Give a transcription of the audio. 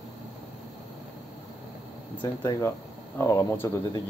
全体が泡がもうちょっと出てき。